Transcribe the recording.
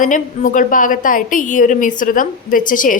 അതിന്റെ മുകൾ ഭാഗത്തായിട്ട് ഈ ഒരു മിശ്രിതം വെച്ച ശേഷം.